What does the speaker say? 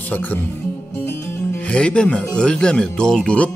Sakın. Heybeme özlemi doldurup.